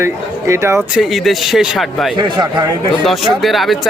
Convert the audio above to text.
এটা হচ্ছে ঈদের শেষ হাট ভাই। শেষ হাট, হ্যাঁ, ঈদের তো দর্শকদের আবেগ।